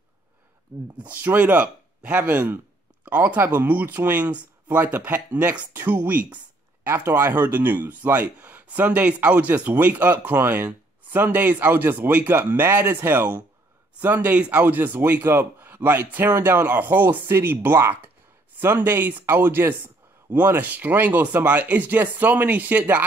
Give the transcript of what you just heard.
Straight up having all type of mood swings for like the next 2 weeks after I heard the news. Like, some days I would just wake up crying. Some days I would just wake up mad as hell. Some days I would just wake up like tearing down a whole city block. Some days I would just want to strangle somebody. It's just so many shit that